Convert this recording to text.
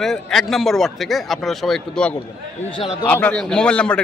1 নম্বর word থেকে। আপনারা সবাই একটু দোয়া করবেন। ইনশাআল্লাহ। আপনার মোবাইল নাম্বারটা।